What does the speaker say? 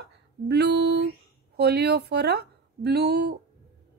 Blue, Heliamphora blue.